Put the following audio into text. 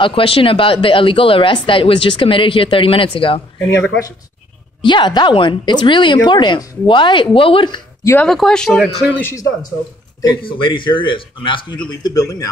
A question about the illegal arrest that was just committed here 30 minutes ago. Any other questions? Yeah, that one. It's really important. Why? What would you have a question? So then clearly she's done. So, okay, so ladies, here it is. I'm asking you to leave the building now.